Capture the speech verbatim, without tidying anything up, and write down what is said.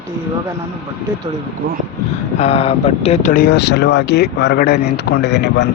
ಇವಾಗ ನಾನು ಬಟ್ಟೆ ತೊಳಿಬೇಕು. ಬಟ್ಟೆ ತೊಳೆಯೋ ಸಲುವಾಗಿ ಹೊರಗಡೆ ನಿಂತ್ಕೊಂಡಿದ್ದೀನಿ ಬಂದು.